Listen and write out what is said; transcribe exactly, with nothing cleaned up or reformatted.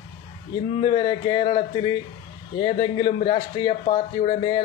ഇന്ന് വരെ കേരളത്തിൽ ഏതെങ്കിലും രാഷ്ട്രീയ പാർട്ടിയുടെ മേൽ.